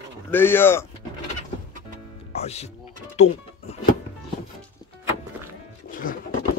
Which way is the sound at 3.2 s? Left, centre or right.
Left.